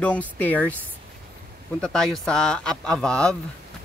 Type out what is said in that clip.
Dong stairs. Punta tayo sa up above.